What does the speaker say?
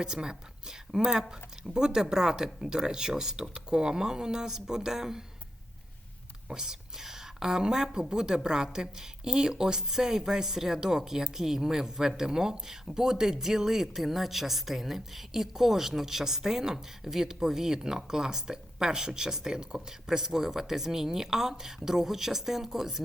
Map. Map буде брати, до речі, ось тут кома у нас буде. Ось. Map буде брати, і ось цей весь рядок, який ми введемо, буде ділити на частини, і кожну частину, відповідно, класти першу частинку, присвоювати змінні А, другу частинку.